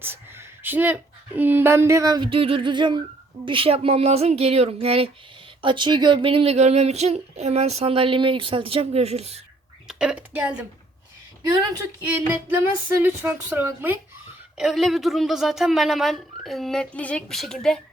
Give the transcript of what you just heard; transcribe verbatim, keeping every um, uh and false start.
Şimdi m, ben bir hemen videoyu durduracağım. Bir şey yapmam lazım. Geliyorum. Yani açıyı gör, benim de görmem için hemen sandalyemi yükselteceğim. Görüşürüz. Evet, geldim. Görüntü e, netlemezse lütfen kusura bakmayın. Öyle bir durumda zaten ben hemen e, netleyecek bir şekilde.